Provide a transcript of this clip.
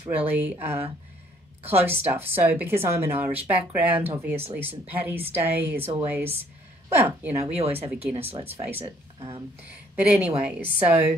Really close stuff. So because I'm an Irish background, obviously St. Paddy's Day is always, well, you know, we always have a Guinness, let's face it. But anyway, so.